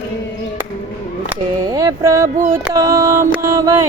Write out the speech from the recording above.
છે. પ્રભુ તમ.